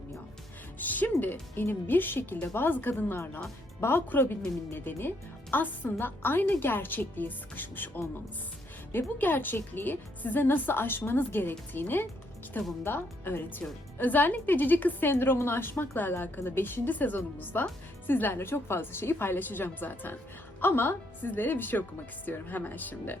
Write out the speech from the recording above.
Şimdi benim bir şekilde bazı kadınlarla bağ kurabilmemin nedeni aslında aynı gerçekliğe sıkışmış olmamız. Ve bu gerçekliği size nasıl aşmanız gerektiğini kitabımda öğretiyorum. Özellikle Cici Kız sendromunu aşmakla alakalı 5. sezonumuzda sizlerle çok fazla şeyi paylaşacağım zaten. Ama sizlere bir şey okumak istiyorum hemen şimdi.